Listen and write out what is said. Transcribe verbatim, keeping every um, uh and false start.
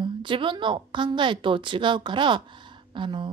自分の考えと違うから、あの、